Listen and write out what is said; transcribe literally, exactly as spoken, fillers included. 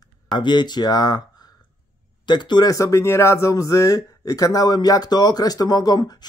A wiecie, a te, które sobie nie radzą z kanałem Jak to okraść, to mogą